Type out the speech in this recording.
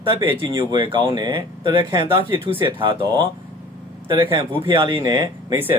သပ္ပာယ်ကြည်ညိုဖွယ်ကောင်းတဲ့သရခန်သားဖြစ်ထုဆစ်ထားသောသရခန်ဘူးဘုရားလေးနဲ့မိတ်ဆက်။